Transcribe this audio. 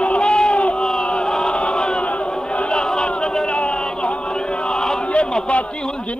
अब ये मफातीहुल।